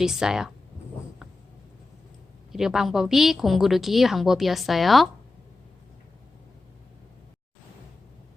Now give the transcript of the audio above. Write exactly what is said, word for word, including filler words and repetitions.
있어요. 이 방법이 공그르기 방법이었어요.